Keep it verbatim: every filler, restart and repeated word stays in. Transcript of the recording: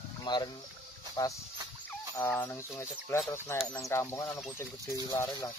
Kemarin pas uh, neng sungai sebelah, terus naik neng kampungan, ana kucing gede lari langsung.